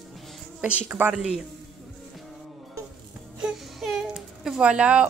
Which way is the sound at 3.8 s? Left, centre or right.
Centre.